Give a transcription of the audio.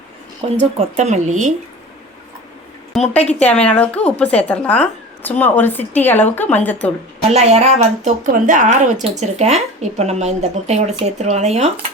கொஞ்சம் கொத்தமல்லி, முட்டைக்கு தேவையான அளவுக்கு உப்பு சேர்த்துடலாம். சும்மா ஒரு சிட்டிகை அளவுக்கு மஞ்சத்தூள். நல்லா எறா வந்து தொக்கு வந்து ஆற வச்சு வச்சுருக்கேன். இப்போ நம்ம இந்த முட்டையோடு சேர்த்துருவோம் அதையும்.